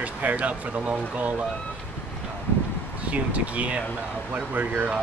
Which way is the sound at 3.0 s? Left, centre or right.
Right.